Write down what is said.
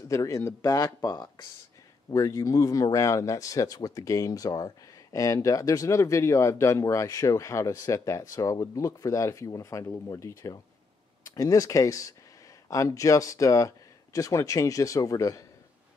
That are in the back box where you move them around, and that sets what the games are. And there's another video I've done where I show how to set that, so I would look for that if you want to find a little more detail. In this case, I'm just want to change this over to